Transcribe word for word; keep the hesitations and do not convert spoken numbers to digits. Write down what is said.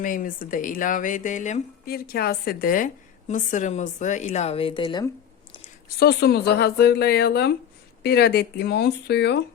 Yemeğimizi de ilave edelim. Bir kase de mısırımızı ilave edelim. Sosumuzu hazırlayalım. Bir adet limon suyu.